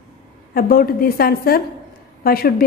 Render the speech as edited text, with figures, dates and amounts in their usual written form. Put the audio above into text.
About this answer, what should be